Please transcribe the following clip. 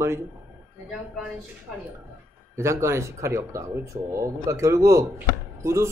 말이죠? 대장간에 식칼이 없다. 대장간에 식칼이 없다. 그렇죠. 그러니까 결국 구두.